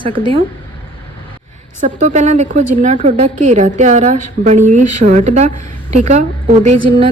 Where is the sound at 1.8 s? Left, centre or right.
Right.